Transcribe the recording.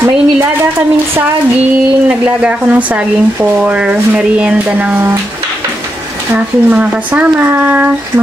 May nilaga kaming saging. Naglaga ako ng saging for merienda ng aking mga kasama.